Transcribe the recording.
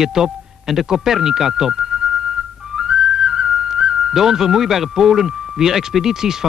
Top en de Copernica-top. De onvermoeibare Polen, wier expedities van